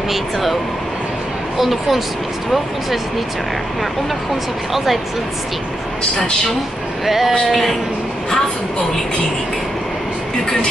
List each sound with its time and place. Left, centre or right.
0.1 s speech: centre
1.6 s speech: centre
4.7 s speech: centre
7.1 s speech: centre